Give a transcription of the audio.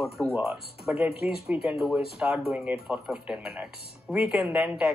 For 2 hours, but at least we can do is start doing it for 15 minutes. We can then tackle